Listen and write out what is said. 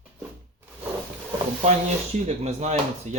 Компанія Штіль, як ми знаємо, це